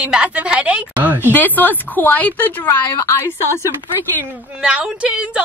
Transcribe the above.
Massive headaches. Gosh. This was quite the drive. I saw some freaking mountains.